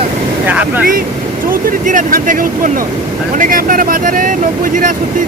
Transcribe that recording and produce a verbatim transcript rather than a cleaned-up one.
আপনার চৌত্রিশ জিরা ধান থেকে উৎপন্ন। অনেকে আপনারা বাজারে নব্বই জিরা, সত্তর।